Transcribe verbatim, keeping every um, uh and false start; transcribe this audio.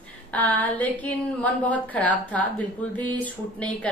आ, लेकिन मन बहुत खराब था, बिल्कुल भी शूट नहीं कर।